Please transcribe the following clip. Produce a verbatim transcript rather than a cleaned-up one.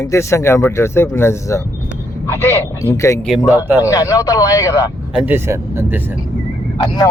వెంకటేశ్వర స్వామి కనబడ్డాడు సార్ ఇప్పుడు నరసింహస్వామి. అదే. ఇంకా ఇంకేం అవతారం? అన్ని అన్ని అవతారాలు ఉన్నాయి కదా. అంతే సార్, అంతే సార్. అన్ని.